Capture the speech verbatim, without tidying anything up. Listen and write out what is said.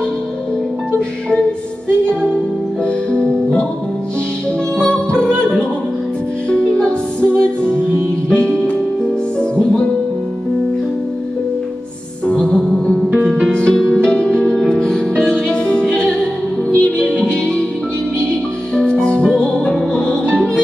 Душистые ночь напролет нас сводили с ума. Сад весь умыт был весенними ливнями, в темный.